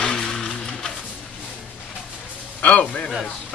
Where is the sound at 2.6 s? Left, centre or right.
Left.